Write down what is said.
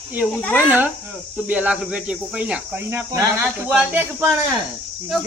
એવું જ હોય ને તો 2 લાખ રૂપિયા ટેકો કઈ નાખ. કઈ નાખો. ના ના, તું આ દેખ પણ.